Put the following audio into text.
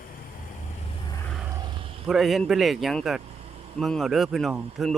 ผู้ใดเห็นเป็นเลขหยังก็เบิ่งเอาเด้อพี่น้อง ถึง